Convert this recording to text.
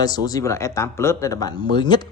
Số JBL S8 Plus, đây là bản mới nhất.